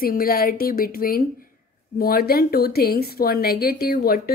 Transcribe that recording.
Similarity between more than two things. For negative, what to